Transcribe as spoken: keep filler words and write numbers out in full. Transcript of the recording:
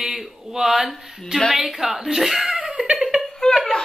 One. Jamaica.